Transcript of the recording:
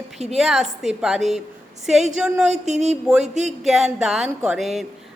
ফিরে আসতে পারে। সেই জন্যই তিনি বৈদিক জ্ঞান দান করেন।